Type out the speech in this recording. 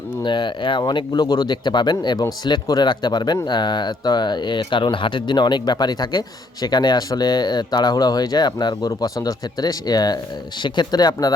অনেকগুলো গরু দেখতে পাবেন এবং সিলেক্ট করে রাখতে পারবেন। কারণ হাটের দিনে অনেক ব্যাপারই থাকে, সেখানে আসলে তাড়াহুড়া হয়ে যায় আপনার গরু পছন্দের ক্ষেত্রে। সেক্ষেত্রে আপনারা।